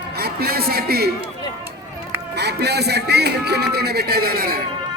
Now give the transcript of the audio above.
आपल्यासाठी मुख्यमंत्र्यांना भेटायला जाणार आहे.